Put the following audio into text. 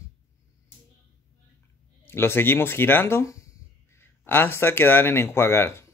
Lo seguimos girando hasta quedar en enjuagar.